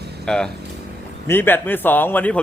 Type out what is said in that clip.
มีแบตมือสองวันนี้ผม